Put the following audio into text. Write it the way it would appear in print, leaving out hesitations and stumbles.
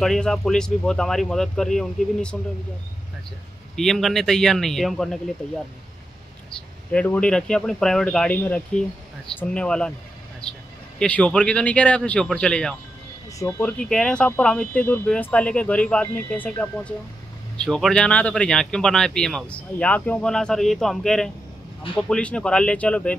खड़ी है साहब, पुलिस भी बहुत हमारी मदद कर रही है, उनकी भी नहीं सुन रहे बेचारे। अच्छा, पीएम करने तैयार नहीं है? पीएम करने के लिए तैयार नहीं। अच्छा। डेड बॉडी रखी है अपनी प्राइवेट गाड़ी में रखी है। अच्छा। सुनने वाला नहीं। अच्छा, ये श्योपुर की तो नहीं कह रहे आपसे श्योपुर चले जाओ? श्योपुर की कह रहे हैं साहब, पर हम इतनी दूर व्यवस्था लेके गरीब आदमी कैसे क्या पहुँचे? श्योपुर जाना है तो फिर यहाँ क्यों बना है पीएम हाउस? यहाँ क्यों बना सर, ये तो हम कह रहे हैं। हमको पुलिस ने करा ले चलो भेज।